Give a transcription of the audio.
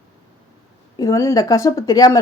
இது வந்து இந்த கசப்பு தெரியாமல்.